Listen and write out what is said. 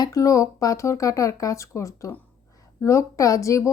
এক লোক পাথর কাটার কাজ করত। লোকটা জীবন।